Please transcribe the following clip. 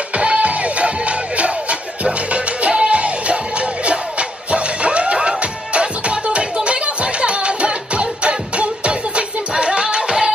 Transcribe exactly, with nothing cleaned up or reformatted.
Paso cuatro, ven conmigo a saltar. La puerta juntos así sin parar.